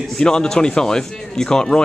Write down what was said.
If you're not under 25, you can't ride.